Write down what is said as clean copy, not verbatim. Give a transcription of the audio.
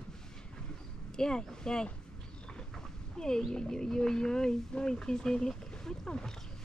Gel gel. Ay ay ay ay ay ay güzellik. Buradan.